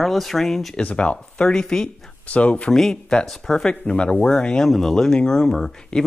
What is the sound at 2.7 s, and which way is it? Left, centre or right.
Speech, centre.